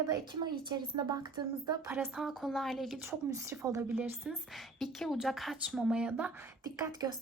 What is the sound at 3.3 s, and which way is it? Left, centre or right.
Speech, right.